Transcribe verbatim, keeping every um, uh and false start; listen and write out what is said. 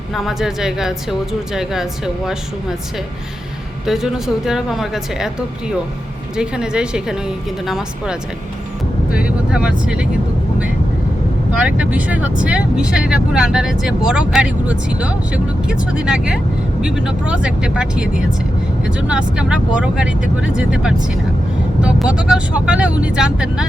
নামাজের জায়গা আছে, অজুর জায়গা আছে, ওয়াশরুম আছে। তো এই জন্য সৌদি আরব আমার কাছে এত প্রিয়, যেখানে যাই সেখানেই কিন্তু নামাজ পড়া যায়। তো এর মধ্যে আমার ছেলে কিন্তু ঘুমে। তো আরেকটা বিষয় হচ্ছে, মিশারির আব্বুর আন্ডারে যে বড় গাড়িগুলো ছিল সেগুলো কিছুদিন আগে বিভিন্ন প্রজেক্টে পাঠিয়ে দিয়েছে, এজন্য আজকে আমরা বড় গাড়িতে করে যেতে পারছি না। তো গতকাল সকালে উনি জানতেন না।